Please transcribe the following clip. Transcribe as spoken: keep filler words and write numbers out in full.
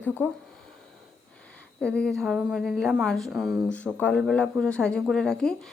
থাকো। এদিকে ঝাড়ু মেরে নিলাম। আর সকালবেলা পুরো সাইজিং করে রাখি।